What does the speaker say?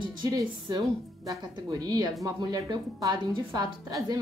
De direção da categoria, uma mulher preocupada em de fato trazer